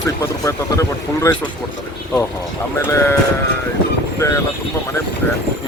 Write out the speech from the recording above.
20 ರೂಪಾಯಿ ತಗೋತಾರೆ, but full rice ಹೊತ್ತು ಕೊಡ್ತಾರೆ. ಆಮೇಲೆ ಇದು ಮುದ್ದೆ ಎಲ್ಲ ತುಂಬ ಮನೆ ಮುದ್ದೆ.